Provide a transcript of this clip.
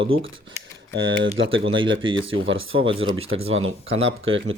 Produkt. Dlatego najlepiej jest ją warstwować, zrobić tak zwaną kanapkę, jak my.